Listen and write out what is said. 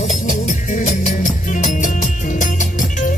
(no speech)